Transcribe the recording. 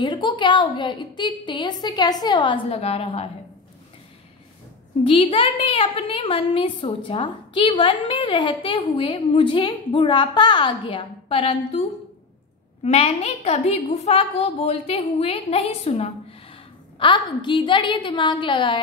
को क्या हो गया, इतनी तेज से कैसे आवाज लगा रहा है। गीदड़ ने अपने मन में सोचा कि वन में रहते हुए मुझे बुढ़ापा आ गया, परंतु मैंने कभी गुफा को बोलते हुए नहीं सुना। अब गीदड़ ये दिमाग लगाया।